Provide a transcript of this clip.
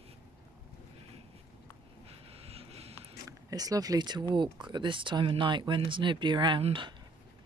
It's lovely to walk at this time of night when there's nobody around.